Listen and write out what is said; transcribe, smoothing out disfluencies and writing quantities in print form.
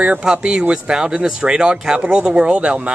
Puppy who was found in the stray dog capital of the world,